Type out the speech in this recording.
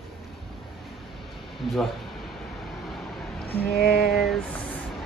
যোৱা। Yes.